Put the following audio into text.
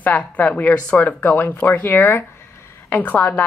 Effect that we are sort of going for here. And Cloud9.